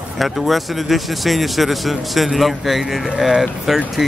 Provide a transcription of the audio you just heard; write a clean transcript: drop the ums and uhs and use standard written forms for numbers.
At the Western Addition Senior Citizen Center. Located at 13.